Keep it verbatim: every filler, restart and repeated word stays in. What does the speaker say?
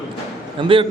എന്ത്?